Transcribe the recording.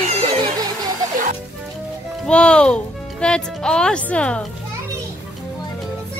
Whoa, that's awesome. Daddy,